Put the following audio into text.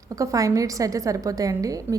ఒక 5 మినిట్స్ అయితే సరిపోతాయండి.